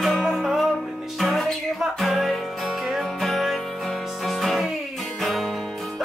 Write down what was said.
My heart when it's shining in my eyes, can't lie, it's so sweet.